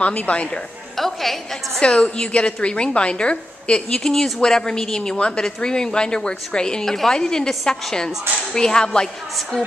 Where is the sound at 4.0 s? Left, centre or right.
Centre.